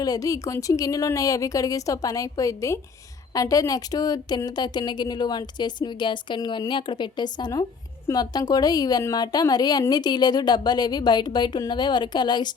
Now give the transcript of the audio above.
లేదు. ఈ కొంచెం గిన్నెలు ఉన్నాయి, అవి కడిగేస్తే పని అయిపోయిద్ది. అంటే నెక్స్ట్ తిన్న గిన్నెలు, వంట చేసినవి, గ్యాస్ కడిగినవన్నీ అక్కడ పెట్టేస్తాను. మొత్తం కూడా ఇవి అన్నమాట. మరి అన్నీ తీయలేదు, డబ్బాలు ఏవి బయట బయట ఉన్నవే వరకు అలాగే.